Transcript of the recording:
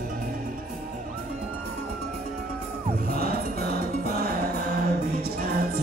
Her heart's on fire, I reach out.